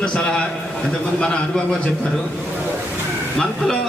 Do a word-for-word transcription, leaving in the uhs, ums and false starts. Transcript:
సలహా, ఇంతకుముందు మన అనుభవం గారు చెప్పారు, మంత్లో.